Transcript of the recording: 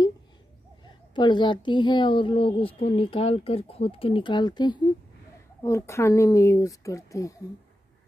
पड़ जाती है और लोग उसको निकाल कर खोद के निकालते हैं और खाने में यूज़ करते हैं।